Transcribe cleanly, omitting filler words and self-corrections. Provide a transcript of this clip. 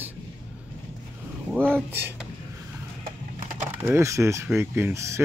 What? This is freaking sick.